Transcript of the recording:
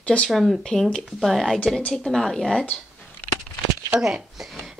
Just from Pink, but I didn't take them out yet. Okay.